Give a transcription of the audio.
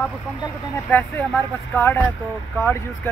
अब उस अंकल को देने पैसे, हमारे पास कार्ड है तो कार्ड यूज़ कर।